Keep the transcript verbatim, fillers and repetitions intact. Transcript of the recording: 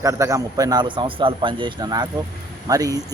కార్యకర్తగా ముప్పై నాలుగు సంవత్సరాలు పనిచేసిన నాకు మరి.